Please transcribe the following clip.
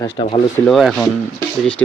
আকাশটা ভালো ছিল, এখন বৃষ্টি।